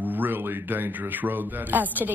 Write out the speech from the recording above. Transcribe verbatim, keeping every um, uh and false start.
Really dangerous road. That is As today.